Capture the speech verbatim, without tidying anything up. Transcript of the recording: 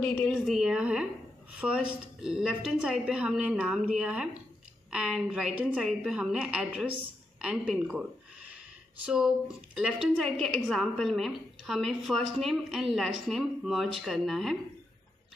Details दिया है। First left hand side पे हमने नाम दिया है and right hand side पे हमने address and pin code. So left hand side के एग्जाम्पल में हमें first name and last name merge करना है।